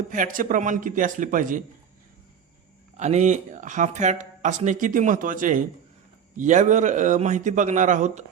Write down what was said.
फॅटचे प्रमाण किती असले पाहिजे आणि हा फॅट असणे किती महत्त्वाचे आहे यावर माहिती बघणार आहोत.